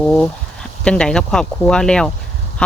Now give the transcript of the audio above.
จั่งใดกับครอบครัวแล้ว เฮ